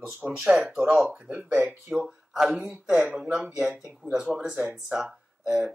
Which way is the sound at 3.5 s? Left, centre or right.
Centre.